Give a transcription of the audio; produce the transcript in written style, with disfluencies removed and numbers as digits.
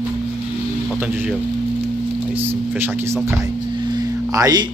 Olha o tanto de gelo. Aí sim, fechar aqui senão cai. Aí,